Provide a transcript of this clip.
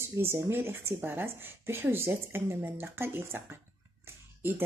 في جميع الاختبارات بحجة أن من نقل انتقل. إذا.